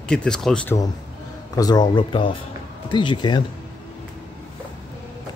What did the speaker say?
Get this close to them because they're all roped off. But these you can.